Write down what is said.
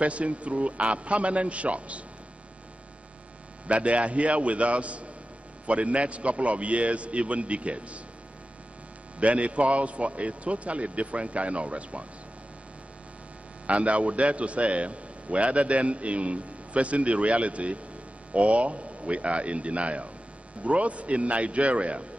Facing through are permanent shocks, that they are here with us for the next couple of years, even decades. Then it calls for a totally different kind of response. And I would dare to say, we're either then in facing the reality or we are in denial. Growth in Nigeria.